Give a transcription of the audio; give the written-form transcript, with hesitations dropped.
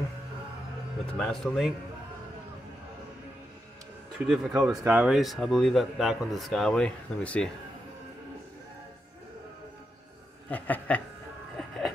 With the Masterlink. Two different color Skyways. I believe that back one's a Skyway. Let me see.